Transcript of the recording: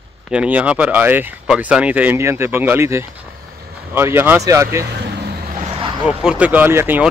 यानी यहाँ पर आए, पाकिस्तानी थे, इंडियन थे, बंगाली थे, और यहाँ से आके वो पुर्तगाल या कहीं और।